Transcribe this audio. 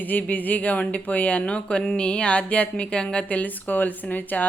బిజీగా ఉండిపోయాను. కొన్ని ఆధ్యాత్మికంగా తెలుసుకోవాల్సినవి చాలా.